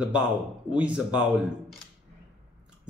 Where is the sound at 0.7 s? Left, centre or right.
Centre.